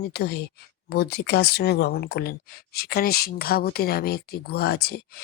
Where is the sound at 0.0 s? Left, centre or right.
Left.